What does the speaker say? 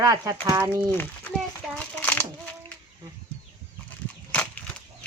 ราชธานี แม่จ๋า